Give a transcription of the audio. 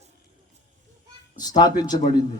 స్థాపించబడింది.